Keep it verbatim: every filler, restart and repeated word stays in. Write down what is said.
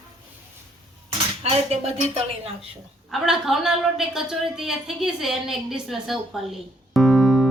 આ રીતે બધી તળી નાખશું. આપણા ઘઉંના લોટની કચોરી તૈયાર થઈ ગઈ છે, એને એક ડીશમાં સર્વ કરી લઈએ.